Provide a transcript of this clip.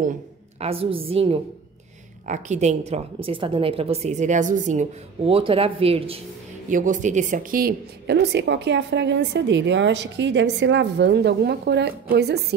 Azulzinho aqui dentro, ó. Não sei se tá dando aí pra vocês. Ele é azulzinho. O outro era verde. E eu gostei desse aqui. Eu não sei qual que é a fragrância dele. Eu acho que deve ser lavanda, alguma coisa assim.